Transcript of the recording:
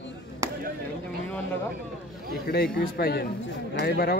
इकडे 21 पाहिजे. नाही, बरोबर.